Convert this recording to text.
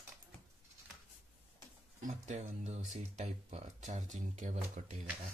ಮತ್ತು ಒಂದು C type charging cable ಕೊಟ್ಟಿದ್ದಾರೆ.